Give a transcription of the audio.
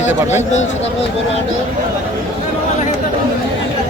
নিতে পারবেন।